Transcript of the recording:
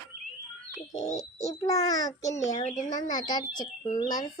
ഈ പ്ലാക്കില്ലേ, അവർ നന്നായിട്ട് അടിച്ചിട്ടുണ്ട്.